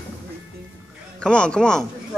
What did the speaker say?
Come on, come on.